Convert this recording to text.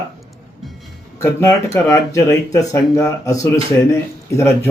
ಕರ್ನಾಟಕ ರಾಜ್ಯ ರೈತ ಸಂಘ ಹಸಿರು ಸೇನೆ ಇದರ.